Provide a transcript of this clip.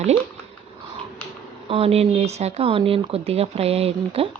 Onion వేసాక onion కొద్దిగా fry అయినాక.